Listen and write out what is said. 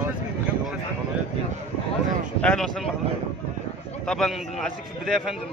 أهلا وسهلا بحضرتك. طبعا بنعزيك في البداية يا فندم.